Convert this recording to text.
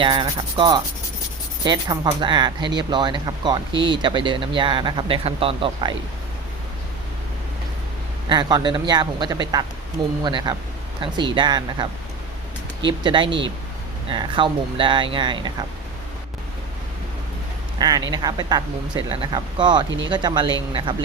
ยานะครับ ก็ เช็ดทำความสะอาดให้เรียบร้อยนะครับ ก่อนที่จะไปเดินน้ำยานะครับ ในขั้นตอนต่อไป ก่อนเดินน้ำยาผมก็จะไปตัดมุมก่อนนะครับ ทั้ง 4 ด้านนะครับ กิฟจะได้หนีบ เข้ามุมได้ง่ายนะครับ นี่นะครับ ไปตัดมุมเสร็จแล้วนะครับ ก็ทีนี้ก็จะมาเล็งนะครับ